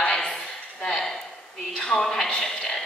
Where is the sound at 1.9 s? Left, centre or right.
Centre.